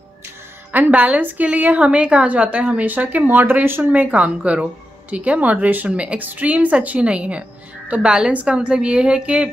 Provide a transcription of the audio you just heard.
And balance के लिए हमें कहा जाता है हमेशा कि मॉडरेशन में काम करो, ठीक है, मॉडरेशन में, एक्सट्रीम्स अच्छी नहीं है। तो बैलेंस का मतलब ये है कि